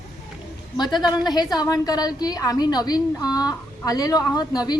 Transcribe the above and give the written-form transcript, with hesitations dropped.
मतदारांना हेच आवाहन कराल की आम्ही नवीन आलेलो आहोत, नवीन.